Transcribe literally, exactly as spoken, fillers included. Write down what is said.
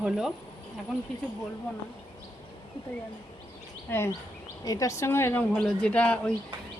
হলো, এখন কিছু বলবো না, কোথায় গেল? হ্যাঁ, এটার সঙ্গে এরকম হলো, যেটা ওই।